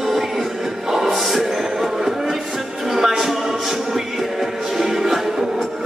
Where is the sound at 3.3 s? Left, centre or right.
Centre.